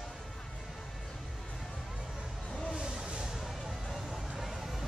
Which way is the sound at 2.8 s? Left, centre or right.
Right.